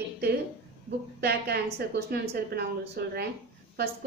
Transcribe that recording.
8 book back answer question answer இப்போ நான் உங்களுக்கு சொல்கிறேன். ஃபர்ஸ்ட்.